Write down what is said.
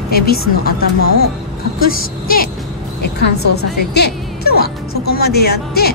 ビスの頭を隠して乾燥させて、今日はそこまでやって。